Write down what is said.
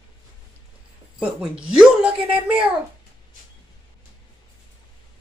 But when you look in that mirror,